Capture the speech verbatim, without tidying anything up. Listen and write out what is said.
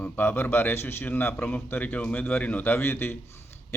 ભાભર બાર એસોસિએશનના પ્રમુખ તરીકે ઉમેદવારી નોંધાવી હતી.